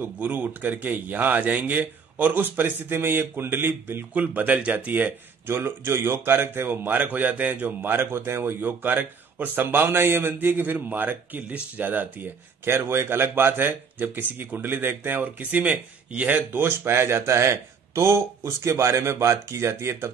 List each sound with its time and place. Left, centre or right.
0.0 s speech: right
12.6 s speech: right